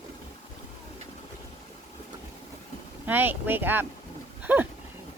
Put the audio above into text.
Hey, wake up.